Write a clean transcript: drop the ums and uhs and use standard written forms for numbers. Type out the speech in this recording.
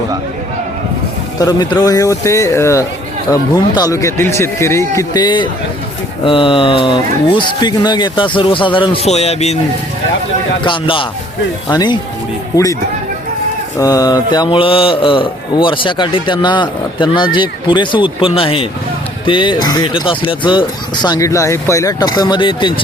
तर मित्र, हे होते भूम तालुक्यातील शेतकरी की ते ऊस पीक न घेता सर्वसाधारण सोयाबीन, कांदा आणि उडीद, त्यामुळं वर्षाकाठी त्यांना त्यांना जे पुरेसं उत्पन्न आहे ते भेटत असल्याचं सांगितलं आहे. पहिल्या टप्प्यामध्ये त्यांची.